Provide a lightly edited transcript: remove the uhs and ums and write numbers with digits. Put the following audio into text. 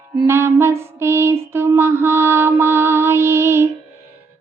नमस्तेऽस्तु महामाये।